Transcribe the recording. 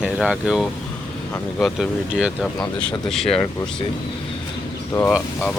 এর আগেও আমি গত ভিডিওতে আপনাদের সাথে শেয়ার করছি, তো।